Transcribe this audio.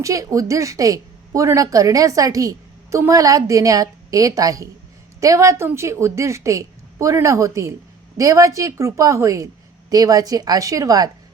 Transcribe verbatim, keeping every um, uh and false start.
तुमची उद्दिष्टे पूर्ण करण्यासाठी तुम्हाला देण्यात येत आहे. तेव्हा तुमची उद्दिष्टे पूर्ण होतील, देवाची कृपा होईल, देवाचे आशीर्वाद.